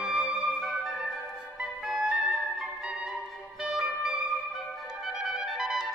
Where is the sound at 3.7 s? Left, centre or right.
Centre.